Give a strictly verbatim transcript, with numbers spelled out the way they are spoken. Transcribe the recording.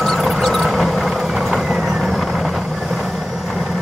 (no speech)